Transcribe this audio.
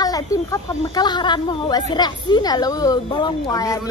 Team Qabqab ma kala haraan maho, waa israacsiina labadooda balan waaya.